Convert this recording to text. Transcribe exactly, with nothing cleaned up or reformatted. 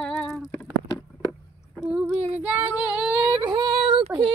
পুবের গাঙে ঢেউ।